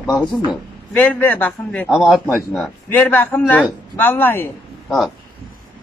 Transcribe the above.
Bakıcın mı? Ver ver bakın ver. Ama atma içine. Ver bakım lan. Söz. Vallahi. Ha.